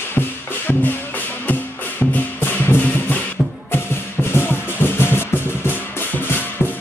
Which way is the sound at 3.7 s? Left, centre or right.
Left.